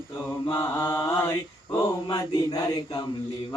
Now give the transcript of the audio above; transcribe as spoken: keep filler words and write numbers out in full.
তোমায়, ও মদিনার কামলি।